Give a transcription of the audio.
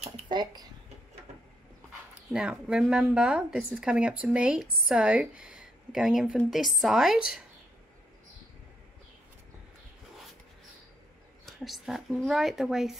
Quite thick. Now remember, this is coming up to me, so going in from this side, press that right the way